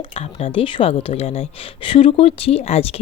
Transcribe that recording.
আপনাদের স্বাগত জানাই। শুরু করছি আজকে।